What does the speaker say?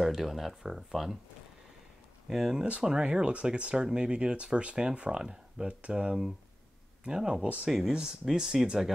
Started doing that for fun. And this one right here looks like it's starting to maybe get its first fan frond. But I don't know, we'll see. These seeds I got.